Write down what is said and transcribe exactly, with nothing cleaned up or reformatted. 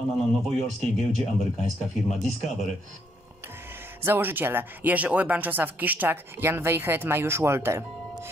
Na nowojorskiej giełdzie amerykańska firma Discovery. Założyciele: Jerzy Urban, Czesław Kiszczak, Jan Wejchert, Mariusz Walter.